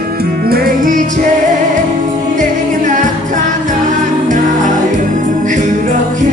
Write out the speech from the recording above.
왜 이제 내게 나타났나요? 그렇게.